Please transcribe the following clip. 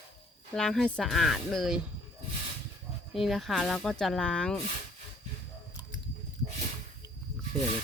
ล้างให้สะอาดเลย นี่นะคะเราก็จะล้าง แช่ไว้